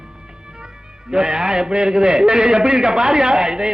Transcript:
எப்படி இருக்குது? எப்படி இருக்க பாரியா? இதை.